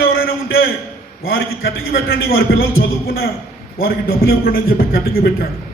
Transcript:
ఎవరైనా ఉంటే వారికి కటింగ్ పెట్టండి, వారి పిల్లలు చదువుకున్న వారికి డబ్బులు ఇవ్వకండి అని చెప్పి కటింగ్ పెట్టాడు.